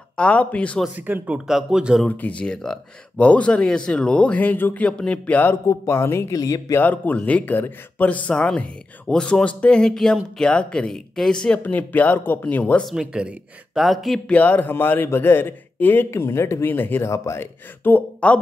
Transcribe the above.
आप इस वशीकरण टोटका को जरूर कीजिएगा। बहुत सारे ऐसे लोग हैं जो कि अपने प्यार को पाने के लिए, प्यार को लेकर परेशान हैं। वो सोचते हैं कि हम क्या करें, कैसे अपने प्यार को अपने वश में करें ताकि प्यार हमारे बगैर एक मिनट भी नहीं रह पाए। तो अब।